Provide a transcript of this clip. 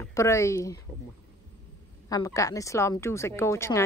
ព្រៃអាមកៈនេះស្លម្ជូរសាច់គោឆ្ងាញ់។